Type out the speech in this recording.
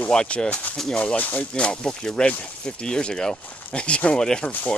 Watch a, you know, like, you know, a book you read 50 years ago, you know, whatever for.